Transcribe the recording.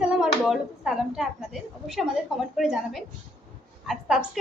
সালাম আর বড়লোকের সালামটা আপনাদের অবশ্যই আমাদের কমেন্ট করে জানাবেন। আর সাবস্ক্রাইব।